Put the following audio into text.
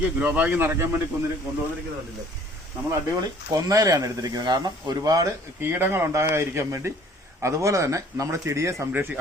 Grow bag നിറയ്ക്കാൻ വേണ്ടി കൊണ്ടുവന്നിരിക്കുന്നത് കണ്ടില്ലേ, നമ്മൾ അടിപൊളി കൊന്നയിലയാണ് എടുത്തിരിക്കുന്നത്. കാരണം ഒരുപാട് കീടങ്ങൾ ഉണ്ടാകാതിരിക്കാൻ വേണ്ടി, അതുപോലെ തന്നെ നമ്മുടെ ചെടിയെ